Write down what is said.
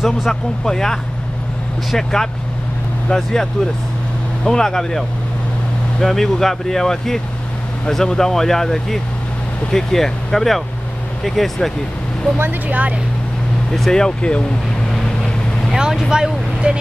Vamos acompanhar o check-up das viaturas. Vamos lá, Gabriel. Meu amigo Gabriel aqui. Nós vamos dar uma olhada aqui. O que que é? Gabriel, o que que é esse daqui? Comando de área. Esse aí é o quê? É onde vai o tenente.